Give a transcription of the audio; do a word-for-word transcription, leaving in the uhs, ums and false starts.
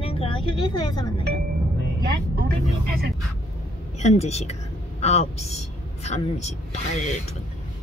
그럼 휴게소에서 만나요. 네. 약 오백 미터 전. 현재 시간 아홉 시 삼십팔 분.